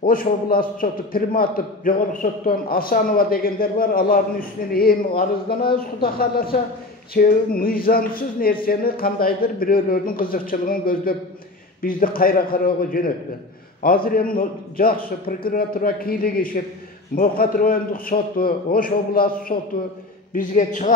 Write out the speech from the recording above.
Ош областтык соту Пирматов, Жогорку соттон Асанова дегендер бар. Алардын үстүнөн эми арызданабыз, кудай кааласа. Себеби мыйзамсыз нерсени кандайдыр бирөөлөрдүн кызыкчылыгын көздөп, бизди кайра кароого жөнөттү. Азыр эми жакшы, прокуратура кийлигишип, Ноокат райондук соту, Ош областтык соту бизге чыга.